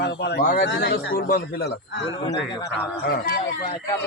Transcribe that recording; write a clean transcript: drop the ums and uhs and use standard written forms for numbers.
బాగా వచ్చిందంటే స్కూల్ బంద్ పిల్లలకు.